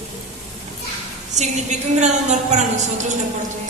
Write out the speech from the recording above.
Significa un gran honor para nosotros la oportunidad.